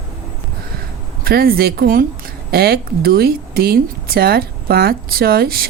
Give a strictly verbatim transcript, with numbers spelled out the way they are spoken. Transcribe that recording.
Friends দেখুন, এক দুই তিন চার পাঁচ ছয়।